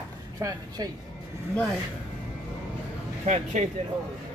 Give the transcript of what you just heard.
Trying to chase. Man. Trying to chase that hole.